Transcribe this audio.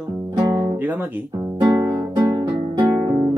Llegamos aquí.